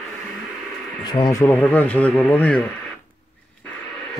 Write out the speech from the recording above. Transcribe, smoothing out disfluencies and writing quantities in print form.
Sono sulla frequenza di quello mio.